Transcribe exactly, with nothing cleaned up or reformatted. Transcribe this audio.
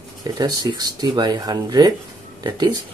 এটা sixty by hundred that is.